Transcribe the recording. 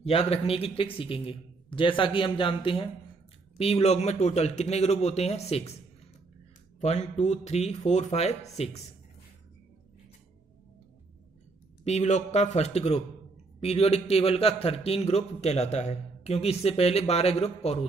याद रखने की ट्रिक सीखेंगे। जैसा कि हम जानते हैं पी ब्लॉक में टोटल कितने ग्रुप होते हैं? 6, 1 2 3 4 5 6। पी ब्लॉक का first group periodic table का 13 ग्रुप कहलाता है, क्योंकि इससे पहले 12 ग्रुप और।